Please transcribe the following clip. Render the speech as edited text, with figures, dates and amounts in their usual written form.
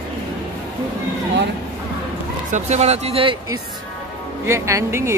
और सबसे बड़ा चीज़ है इस ये एंडिंग।